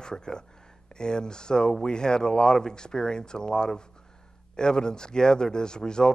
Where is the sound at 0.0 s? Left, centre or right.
Left.